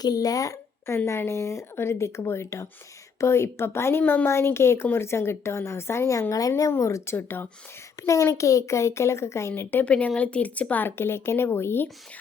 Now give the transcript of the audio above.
എന്താണ് ഒരു ഇതിക്ക് പോയിട്ടോ. ഇപ്പോൾ ഇപ്പപ്പാനും ഇമ്മമ്മാനും കേക്ക് മുറിച്ചാൽ കിട്ടുമോ, അവസാനം ഞങ്ങൾ തന്നെ മുറിച്ചു കേട്ടോ. പിന്നെ അങ്ങനെ കേക്ക് കഴിക്കലൊക്കെ കഴിഞ്ഞിട്ട് പിന്നെ ഞങ്ങൾ തിരിച്ച് പാർക്കിലേക്ക് തന്നെ പോയി.